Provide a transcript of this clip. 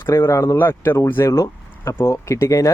Subscriber ആണെന്നുള്ള ഒറ്റ റൂൾസേ ഉള്ളൂ. അപ്പോൾ കിട്ടിക്കഴിഞ്ഞാൽ.